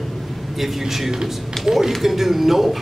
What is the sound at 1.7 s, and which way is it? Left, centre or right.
Speech, right.